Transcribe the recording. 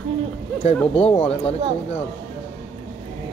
Okay, well, blow on it. Let it cool down.